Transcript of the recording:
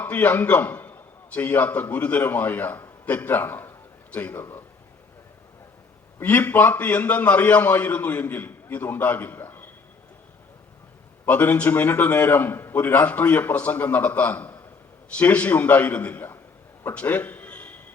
Party അംഗം ചെയ്യാത്ത ഗുരുതരമായ തെറ്റാണ് ചെയ്തത്. ഈ പാർട്ടി എന്തെന്നറിയാമായിരുന്നു എങ്കിൽ ഇതുണ്ടാകില്ല. 15 മിനിറ്റ് നേരം ഒരു രാഷ്ട്രീയ പ്രസംഗം നടത്താൻ ശേഷിയുണ്ടായിരുന്നില്ല. പക്ഷേ